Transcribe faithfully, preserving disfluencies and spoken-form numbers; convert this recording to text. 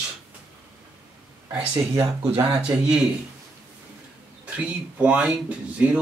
ऐसे ही आपको जाना चाहिए। Three point zero.